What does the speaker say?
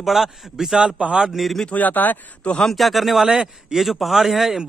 बड़ा विशाल पहाड़ निर्मित हो जाता है। तो हम क्या करने वाले हैं, ये जो पहाड़ है।